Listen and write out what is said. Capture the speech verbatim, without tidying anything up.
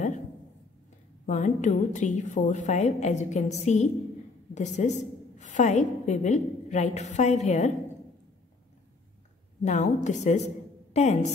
one, two, three, four, five. As you can see, this is five. We will write five here. Now this is tens.